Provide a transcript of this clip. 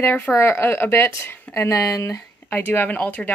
There for a bit, and then I do have an altar